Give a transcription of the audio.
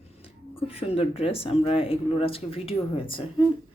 খুব সুন্দর ড্রেস। আমরা এগুলোর আজকে ভিডিও হয়েছে, হ্যাঁ।